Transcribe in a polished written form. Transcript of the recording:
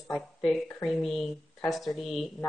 Like thick, creamy, custardy,